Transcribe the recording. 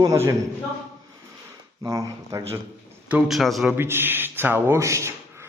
Na ziemi. No, także tu trzeba zrobić całość.